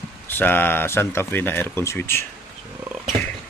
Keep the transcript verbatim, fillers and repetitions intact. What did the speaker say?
Sa Santa Fe na aircon switch. So,